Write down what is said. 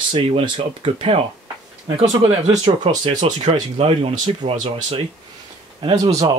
IC when it's got good power. Now because I've got that resistor across there, it's obviously creating loading on the supervisor IC, and as a result